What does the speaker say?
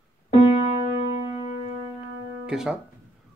Que es A.